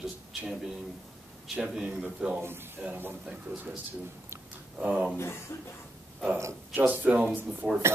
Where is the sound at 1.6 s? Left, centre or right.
Centre.